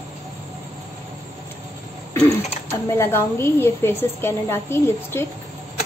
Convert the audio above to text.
अब मैं लगाऊंगी ये फेसेस कनाडा की लिपस्टिक।